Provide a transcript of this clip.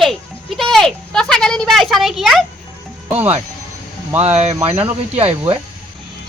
পিতে, তই ছাগলী নিবা আহিছা নে কি? অ' মাই, মাইনানো কেতিয়া আহিব এ?